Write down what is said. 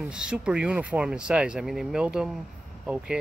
Super uniform in size. I mean, they milled them okay.